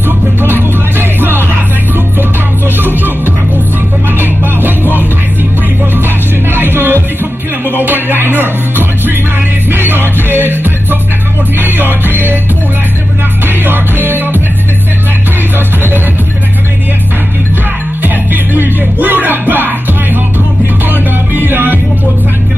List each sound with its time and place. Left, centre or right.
0.4 s music: right
2.8 s music: right
6.5 s music: right
8.4 s music: right
13.7 s music: right
18.0 s music: right
21.5 s music: right